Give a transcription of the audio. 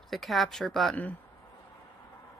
The capture button.